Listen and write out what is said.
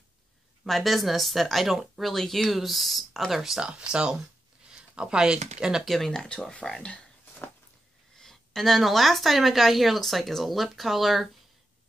my business that I don't really use other stuff. So I'll probably end up giving that to a friend. And then the last item I got here looks like is a lip color.